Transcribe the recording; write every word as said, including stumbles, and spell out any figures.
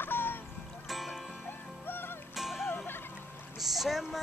You set my